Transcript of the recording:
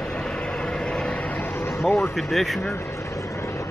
Mower conditioner.